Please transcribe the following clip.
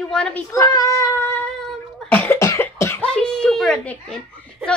You want to be part? She's super addicted. So